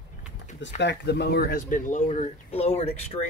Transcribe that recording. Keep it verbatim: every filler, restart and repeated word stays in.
This back of the mower has been lowered, lowered extremely.